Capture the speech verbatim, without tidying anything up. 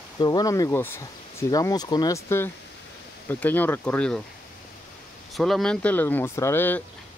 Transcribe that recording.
Pero bueno amigos, sigamos con este pequeño recorrido. Solamente les mostraré.